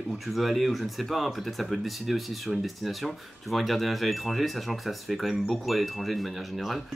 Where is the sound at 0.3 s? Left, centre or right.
Centre.